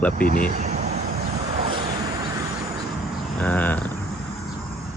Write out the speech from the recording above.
แล้วปีนี้